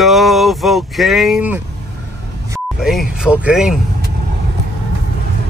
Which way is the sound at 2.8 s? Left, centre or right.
Centre.